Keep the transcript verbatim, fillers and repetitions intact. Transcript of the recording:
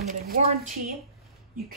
Limited warranty. You